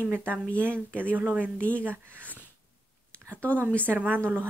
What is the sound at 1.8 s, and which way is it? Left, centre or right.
Speech, right.